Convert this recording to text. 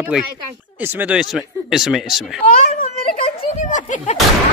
गई। इसमें दो, इसमें इसमें इसमें। मेरे कंची नहीं।